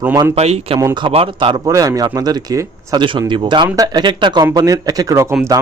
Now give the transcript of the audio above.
প্রমাণ পাই কেমন খাবার, তারপরে আমি আপনাদেরকে সাজেশন দিব। দামটা এক একটা কোম্পানির এক এক রকম দাম।